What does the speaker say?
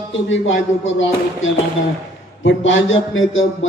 तुम्ही भाजपवर आरोप केला नाही, पण भाजपने तर.